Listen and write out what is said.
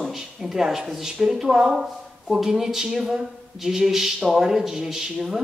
Entre aspas, espiritual, cognitiva, digestória, digestiva.